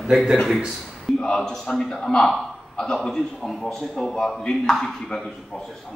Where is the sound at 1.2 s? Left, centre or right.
Centre.